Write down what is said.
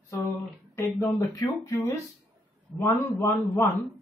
So take down the Q. Q is 1 1 1.